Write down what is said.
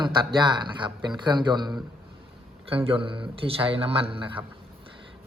ตัดหญ้านะครับ เป็นเครื่องยนต์ที่ใช้น้ำมันนะครับ